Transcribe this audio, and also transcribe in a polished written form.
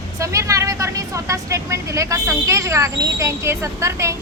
समीर नार्वेकरनी स्वतः स्टेटमेंट दिले का संकेश गागनी त्यांचे 70 ते